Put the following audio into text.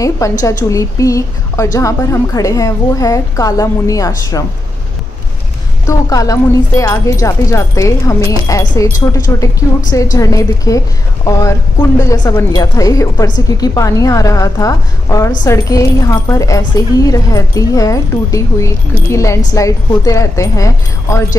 Panchachuli peak, और जहाँ पर हम खड़े हैं वो है काला मुनि आश्रम। तो काला मुनि से आगे जाते जाते हमें ऐसे छोटे छोटे क्यूट से झरने दिखे और कुंड जैसा बन गया था ये ऊपर से, क्योंकि पानी आ रहा था। और सड़कें यहाँ पर ऐसे ही रहती है टूटी हुई, क्योंकि लैंडस्लाइड होते रहते हैं। और।